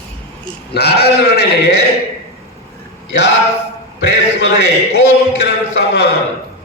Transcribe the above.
नारायण राणेने या प्रेसमध्ये कोण किरण सामंत?